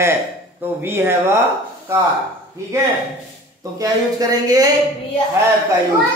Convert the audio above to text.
है, तो we have a car, ठीक है। तो क्या यूज करेंगे? हैव का यूज।